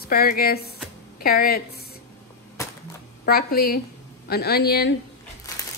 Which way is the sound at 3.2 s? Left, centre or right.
Left.